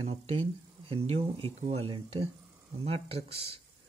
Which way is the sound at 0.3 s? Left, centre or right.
Right.